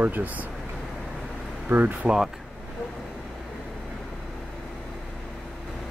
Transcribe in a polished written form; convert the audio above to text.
Gorgeous bird flock.